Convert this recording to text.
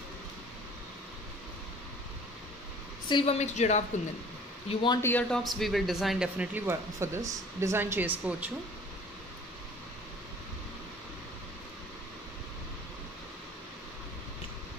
Silver mix jadau kundan. You want ear tops, we will design definitely for this. Design చేసుకోవచ్చు.